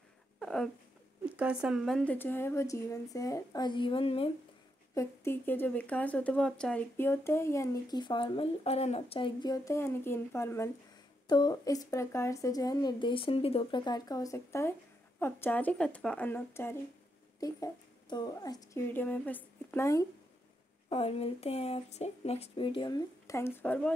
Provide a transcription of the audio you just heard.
का संबंध जो है वो जीवन से है और जीवन में व्यक्ति के जो विकास होते हैं वो औपचारिक भी होते हैं यानी कि फॉर्मल, और अनौपचारिक भी होते हैं यानी कि इनफॉर्मल। तो इस प्रकार से जो है निर्देशन भी दो प्रकार का हो सकता है, औपचारिक अथवा अनौपचारिक। ठीक है, तो आज की वीडियो में बस इतना ही और मिलते हैं आपसे नेक्स्ट वीडियो में। Thanks for watching.